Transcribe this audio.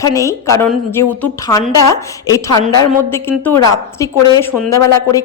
নেই, কারণ যেহেতু ঠান্ডা, এই ঠান্ডার মধ্যে কিন্তু রাত্রি করে সন্ধ্যাবেলা করে।